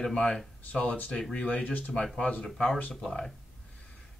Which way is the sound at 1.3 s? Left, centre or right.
Left.